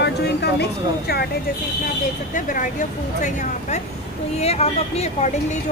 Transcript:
और जो इनका मिक्स फ्रूट चाट है, जैसे इसमें आप देख सकते हैं variety of fruits है यहाँ पर, तो ये आप अपनी अकॉर्डिंगली जो।